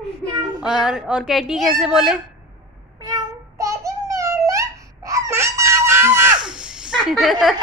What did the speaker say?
और कैटी कैसे बोले?